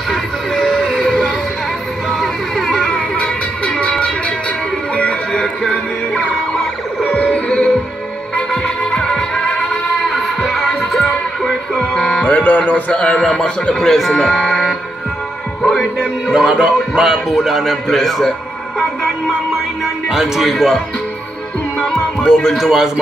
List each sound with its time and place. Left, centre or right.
0.1 s a sound: centre
1.0 s music: centre
5.4 s music: centre
6.5 s emergency vehicle: centre
7.1 s music: left
9.4 s music: left
10.0 s music: centre
11.7 s music: left
12.3 s music: left
12.9 s a man's voice: centre
16.3 s a man's voice: centre
19.8 s speech: centre
21.8 s music: centre
22.6 s speech: centre